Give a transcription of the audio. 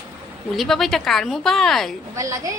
উলি বাবা, এটা কার মোবাইল? মোবাইল লাগে।